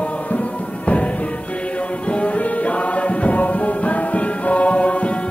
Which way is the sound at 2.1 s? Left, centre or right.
Left.